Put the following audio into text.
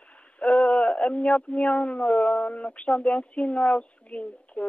A minha opinião na questão do ensino é o seguinte.